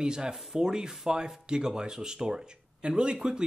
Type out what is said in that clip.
Means I have 45 gigabytes of storage. And really quickly,